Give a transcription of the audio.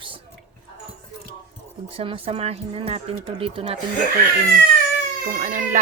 Pagsama-samahin na natin to dito natin lutuin. Kung anong